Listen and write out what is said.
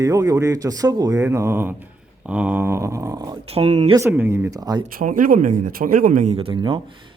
여기 우리 저 서구의회는 총 6명입니다. 아, 총 7명이네. 총 7명이거든요.